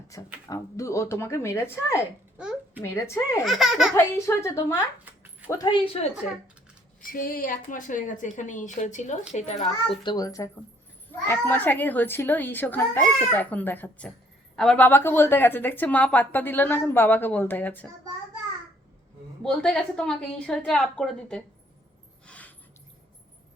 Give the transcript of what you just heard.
আচ্ছা, ও তোমাকে মেরেছে? মেরেছে? কোথায় ইস হয়েছে তোমার? কোথায় ইস হয়েছে? সেই এক মাস হয়ে গেছে এখানে ইস হয়েছিল, সেটা রাগ করতে বলছে এখন। এক মাস আগে হয়েছিল ইস ওখানটায়, সেটা এখন দেখাচ্ছে। আবার বাবাকে বলতে গেছে, দেখছে মা পাত্তা দিল না, এখন বাবাকে বলতে গেছে। বলতে গেছে তোমাকে ইস হয়েছে আপ করে দিতে।